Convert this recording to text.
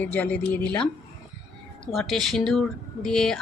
জলে দিয়ে দিলাম। ঘটে সিঁদুর দিয়ে।